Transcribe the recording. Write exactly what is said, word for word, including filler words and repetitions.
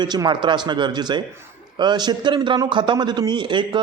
याची मात्रा असणं गरजेचं आहे. अ, शेतकरी मित्रांनो, खतामध्ये तुम्ही एक.